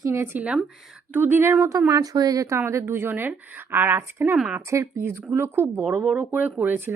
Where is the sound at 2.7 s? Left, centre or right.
Right.